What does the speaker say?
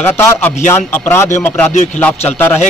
लगातार अभियान अपराध एवं अपराधियों के खिलाफ चलता रहे।